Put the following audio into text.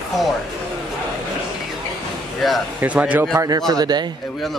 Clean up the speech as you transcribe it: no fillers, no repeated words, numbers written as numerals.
4. Yeah. Here's my Joe partner for the day. Hey, we on the